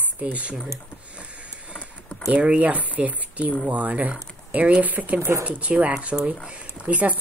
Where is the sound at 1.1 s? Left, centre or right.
Right.